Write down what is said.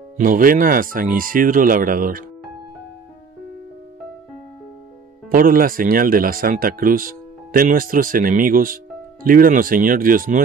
Novena a San Isidro Labrador. Por la señal de la Santa Cruz de nuestros enemigos, líbranos, Señor Dios nuestro.